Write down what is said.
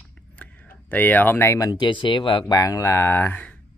Thì hôm nay mình chia sẻ với các bạn là.